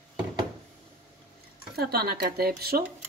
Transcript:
Θα το ανακατέψω.